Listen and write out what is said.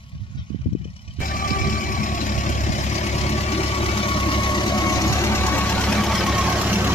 (no speech)